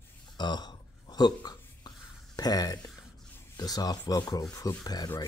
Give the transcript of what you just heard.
a hook pad, the soft Velcro hook pad right